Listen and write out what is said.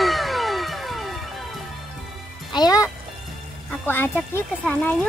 Ayo, aku ajak yuk ke sana yuk.